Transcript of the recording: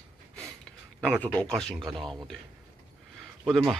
なんかちょっとおかしいんかな思って。これでまあ。